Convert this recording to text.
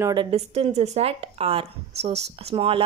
Distance is at R. So small.